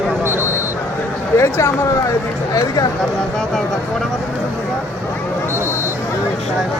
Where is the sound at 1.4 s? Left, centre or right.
Left.